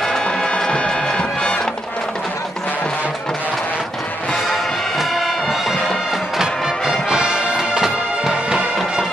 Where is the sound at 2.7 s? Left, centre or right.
Left.